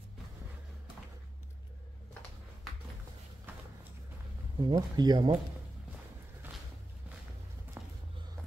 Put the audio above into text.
О, яма.